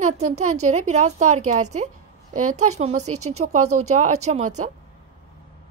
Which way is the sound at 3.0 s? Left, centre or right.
Right.